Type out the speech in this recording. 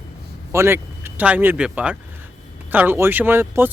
অনেক টাইমের ব্যাপার, কারণ ওই সময়।